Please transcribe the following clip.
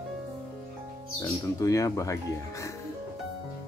Dan tentunya bahagia.